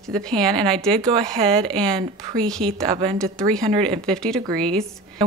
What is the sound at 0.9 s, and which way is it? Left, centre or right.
Speech, centre.